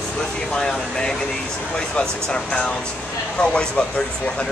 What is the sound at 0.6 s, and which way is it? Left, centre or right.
Speech, centre.